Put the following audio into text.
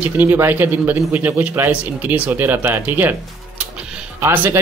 जितनी भी बाइक है दिन ब दिन कुछ ना कुछ प्राइस इंक्रीज होते रहता है, ठीक है। आज से।